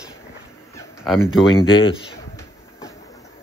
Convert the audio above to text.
I'm doing this.